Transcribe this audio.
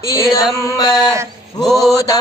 इदं भूतं।